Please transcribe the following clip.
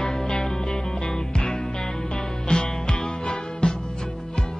(no speech)